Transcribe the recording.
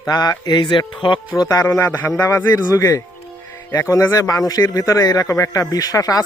তা এই যে ঠক প্রতারণা ধান্দাবাজির যুগে এখন যে মানুষের ভিতরে এরকম একটা বিশ্বাস।